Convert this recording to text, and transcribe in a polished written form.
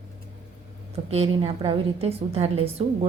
તો કેરીને આપણે આવી રીતે સુધાર લઈશું.